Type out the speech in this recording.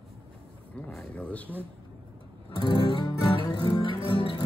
You know this one?